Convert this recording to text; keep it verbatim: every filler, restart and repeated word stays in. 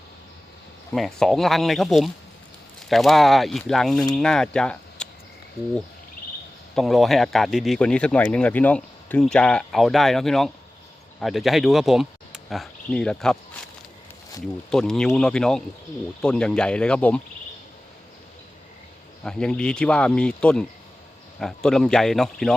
แหม่สองรังเลยครับผม แต่ว่าอีกรังหนึ่งน่าจะ โอ้ ต้องรอให้อากาศดีๆกว่านี้สักหน่อยนึงแหละพี่น้อง ถึงจะเอาได้นะพี่น้อง อ่ะเดี๋ยวจะให้ดูครับผมอ่ะนี่แหละครับ อยู่ต้นงิ้วเนาะพี่น้องโอ้โหต้นอย่างใหญ่เลยครับผม อ่ะยังดีที่ว่ามีต้น อ่ะต้นลำไยเนาะพี่น้อง